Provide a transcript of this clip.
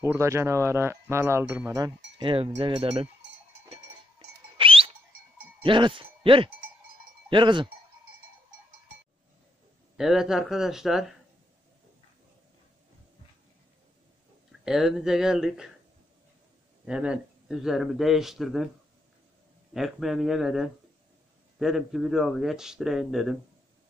Burada canavara mal aldırmadan evimize gidelim. Yürü kız, yürü. Yürü kızım. Evet arkadaşlar. Evimize geldik. Hemen üzerimi değiştirdim. Ekmeğimi yemeden dedim ki videomu yetiştireyim dedim.